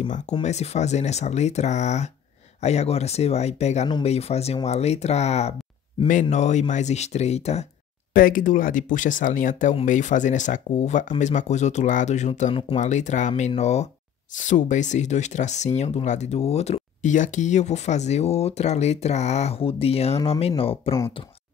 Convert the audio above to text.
Comece fazendo essa letra A. Aí agora você vai pegar no meio, fazer uma letra A menor e mais estreita. Pegue do lado e puxe essa linha até o meio, fazendo essa curva. A mesma coisa do outro lado, juntando com a letra A menor. Suba esses dois tracinhos de um lado e do outro. E aqui eu vou fazer outra letra A rodeando a menor. Pronto.